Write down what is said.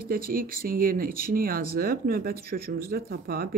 X-in yerinə 2-ni yazıb növbəti kökümüzü də tapa bilərik.